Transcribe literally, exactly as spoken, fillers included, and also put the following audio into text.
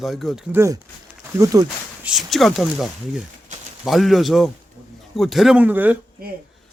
이거 근데 이것도 쉽지가 않답니다. 이게 말려서 이거 데려 먹는 거예요? 예.